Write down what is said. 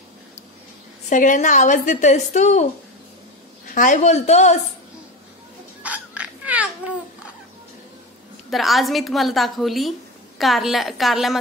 सगळ्यांना आवाज देतोयस तू, हाय बोलतोस. तर आज मी तुम्हाला दाखवली कारल्या.